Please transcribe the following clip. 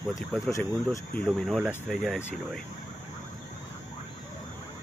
54 segundos iluminó la estrella del Siloé.